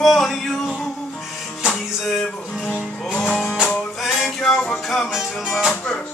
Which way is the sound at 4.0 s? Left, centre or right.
Centre.